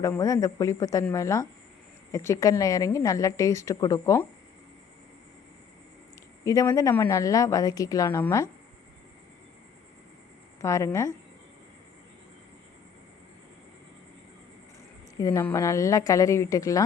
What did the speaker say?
போடும்போது அந்த புளிப்பு தன்மையெல்லாம் சிக்கனில் இறங்கி நல்லா டேஸ்ட்டு கொடுக்கும். இதை வந்து நம்ம நல்லா வதக்கிக்கலாம். நம்ம பாருங்கள், இது நம்ம நல்லா கிளறி விட்டுக்கலாம்.